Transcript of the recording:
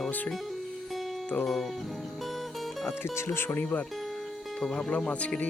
অবশ্যই। তো আজকে ছিল শনিবার, তো ভাবলাম আজকেরই।